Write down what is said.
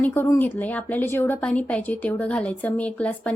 करून घेतलंय. आपल्याला जेवढं पाणी पाहिजे तेवढं घालायचं. मी एक ग्लास पाणी.